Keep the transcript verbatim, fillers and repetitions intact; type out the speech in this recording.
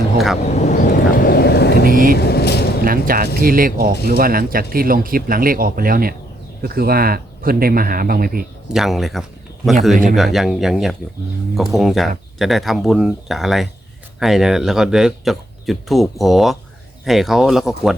หก ครับครับ ทีนี้หลังจากที่เลขออกหรือว่าหลังจากที่ลงคลิปหลังเลขออกไปแล้วเนี่ย ก็คือว่าเพื่อนได้มาหาบ้างไหมพี่ ยังเลยครับ เมื่อคืนนี้ก็ยังยังเงียบอยู่ ก็คงจะจะได้ทำบุญจะอะไรให้นะแล้วก็เดี๋ยวจะจุดธูปขอให้เขาแล้วก็กรวด